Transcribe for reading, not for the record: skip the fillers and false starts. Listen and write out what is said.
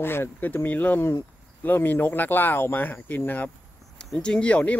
เนี่ยก็จะมีเริ่มมีนกนักล่าออกมาหากินนะครับ จริงๆเหยี่ยวนี่